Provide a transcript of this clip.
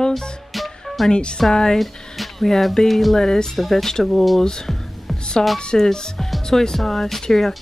On each side, we have baby lettuce, the vegetables, sauces, soy sauce, teriyaki.